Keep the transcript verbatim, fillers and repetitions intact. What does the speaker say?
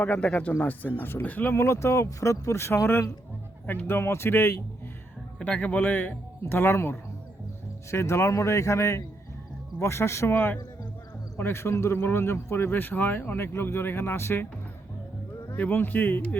বাগান দেখার জন্য আসছেন আসলে? আসলে মূলত ফরিদপুর শহরের একদম অচিরেই এটাকে বলে ধলার মোড়। সেই ধলার মোড়ে এখানে বর্ষার সময় অনেক সুন্দর মনোরঞ্জন পরিবেশ হয়, অনেক লোকজন এখানে আসে এবং কি।